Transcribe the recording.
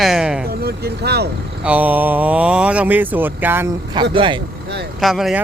ตอนนู้นกินข้าว อ๋อ ต้องมีสูตรการขับด้วย ใช่ ทำอะไร